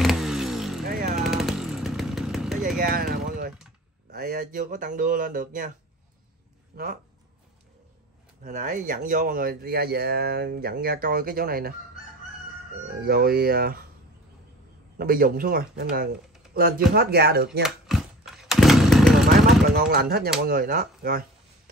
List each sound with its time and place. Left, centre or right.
0.0 s vehicle: centre
0.8 s a sound: right
1.2 s chainsaw: centre
2.8 s a sound: right
4.1 s speech: right
6.7 s speech: right
8.5 s speech: right
13.0 s speech: right
15.0 s speech: right
17.6 s chainsaw: centre
19.9 s speech: right